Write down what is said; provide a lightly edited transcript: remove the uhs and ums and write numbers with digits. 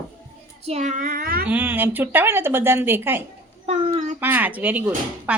ચાર. એમ છૂટા હોય ને તો બધાને દેખાય. પાંચ. પાંચ, વેરી ગુડ.